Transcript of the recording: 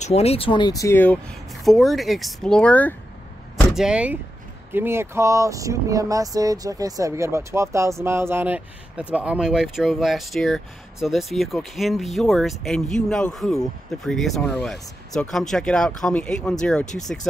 2022 Ford Explorer today. Give me a call, shoot me a message. Like I said, we got about 12,000 miles on it. That's about all my wife drove last year. So this vehicle can be yours, and you know who the previous owner was. So come check it out. Call me 810-260.